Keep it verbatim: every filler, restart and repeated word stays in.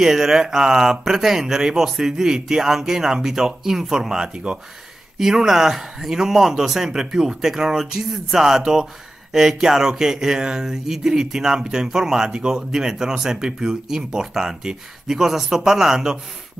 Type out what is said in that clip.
Chiedere, a pretendere i vostri diritti anche in ambito informatico. In una, in un mondo sempre più tecnologizzato è chiaro che eh, i diritti in ambito informatico diventano sempre più importanti. Di cosa sto parlando?